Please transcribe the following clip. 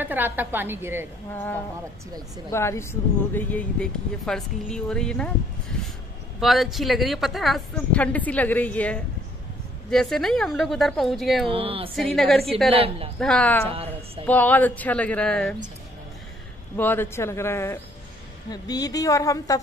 तो रात तक पानी गिरेगा। हाँ, बच्ची वैसे बारिश शुरू हो गई है। ये देखिए फर्श गीली हो रही है ना, बहुत अच्छी लग रही है। पता है आज तो ठंड सी लग रही है, जैसे नहीं हम लोग उधर पहुंच गए हो श्रीनगर की तरफ। हाँ, बहुत अच्छा लग रहा है, बहुत अच्छा लग रहा है। दीदी और हम तब।